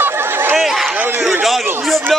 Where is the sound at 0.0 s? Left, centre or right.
Right.